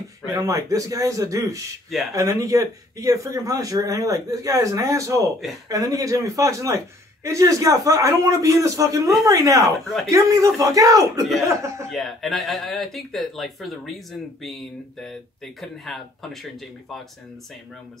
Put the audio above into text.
And I'm like, this guy is a douche. Yeah. And then you get freaking Punisher, and you're like, this guy is an asshole. Yeah. And then you get Jamie Foxx, and like, it just got I don't want to be in this fucking room right now. Right. Get me the fuck out. Yeah, yeah. And I think that, like, for the reason being that they couldn't have Punisher and Jamie Foxx in the same room was